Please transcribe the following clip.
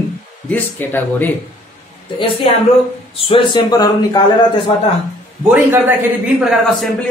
This category. त यसले हाम्रो सोइल स्याम्पलहरू निकालेर त्यसबाट बोरिङ गर्दाखेरि विभिन्न प्रकारका स्याम्पलिङ।